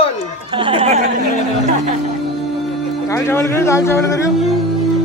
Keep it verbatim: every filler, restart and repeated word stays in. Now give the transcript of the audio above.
दाल चावल करियो, दाल चावल करियो।